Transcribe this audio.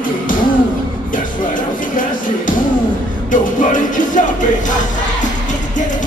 Ooh, that's right, I'm smashing. Ooh, nobody can stop me.